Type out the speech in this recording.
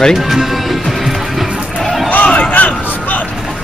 Ready? I am Spud.